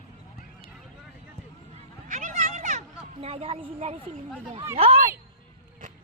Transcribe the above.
না, এটা খালি চিল্লানি চিল্লিনি দিকে আছে। ওই!